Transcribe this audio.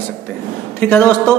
सकते हैं। ठीक है दोस्तों।